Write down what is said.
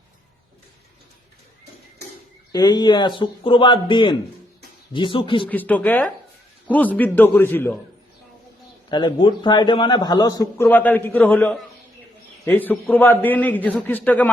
এই শুক্রবার দিন যীশু খ্রিস্টকে ক্রুশবিদ্ধ করেছিল। তাহলে গুড ফ্রাইডে মানে ভালো শুক্রবার, তাহলে কি করে হলো? এই শুক্রবার দিনই যীশু খ্রিস্টকে।